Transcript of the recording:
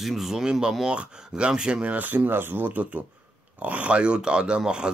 זמזומים במוח גם כשהם מנסים להסוות אותו. החיות אדם.